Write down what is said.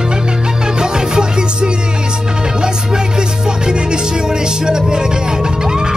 Buy fucking CDs. Let's make this fucking industry what it should have been again.